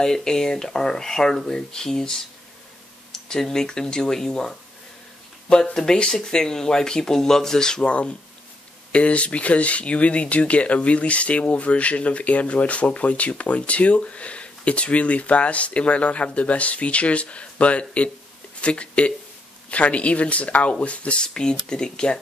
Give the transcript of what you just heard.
And our hardware keys to make them do what you want. But the basic thing why people love this ROM is because you really do get a really stable version of Android 4.2.2. It's really fast. It might not have the best features, but it kind of evens it out with the speed that it gets.